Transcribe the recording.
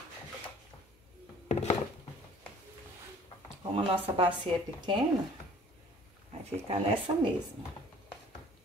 Como a nossa bacia é pequena, vai ficar nessa mesma.